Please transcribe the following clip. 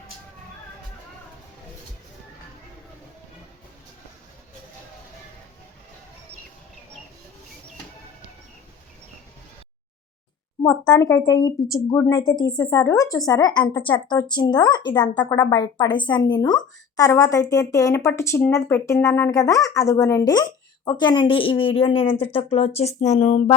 మొత్తానికైతే ఈ పిచ్చుక గూడునైతే తీసేశారు. చూసారా ఎంత చెత్త వచ్చిందో, ఇదంతా కూడా బయట పడేసాను నేను. తర్వాత అయితే తేనె పట్టు చిన్నది పెట్టింది అన్నాను కదా, అదిగోనండి. ఓకేనండి, ఈ వీడియో నేను ఇంతటితో క్లోజ్ చేస్తున్నాను.